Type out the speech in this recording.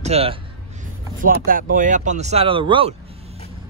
To flop that boy up on the side of the road.